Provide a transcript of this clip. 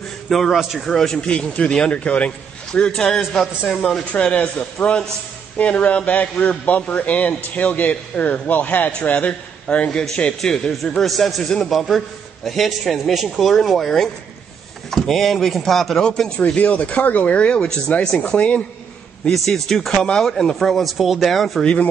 No rust or corrosion peeking through the undercoating. Rear tires about the same amount of tread as the fronts. And around back, rear bumper and tailgate, or well, hatch rather, are in good shape too. There's reverse sensors in the bumper, a hitch, transmission cooler, and wiring. And we can pop it open to reveal the cargo area, which is nice and clean. These seats do come out and the front ones fold down for even more.